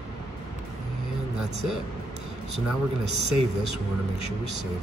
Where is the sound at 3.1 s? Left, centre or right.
Right.